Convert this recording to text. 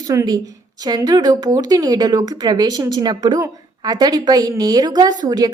చంద్రుడు పూర్తి నీడలోకి ప్రవేశించినప్పుడు అతడిపై నేరుగా సూర్య.